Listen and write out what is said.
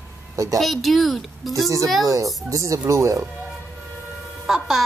Like that. Hey dude, blue This is a blue whale. This is a blue whale. Papa.